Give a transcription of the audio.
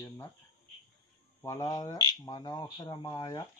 ചെയ്യുന്ന വളരെ മനോഹരമായ.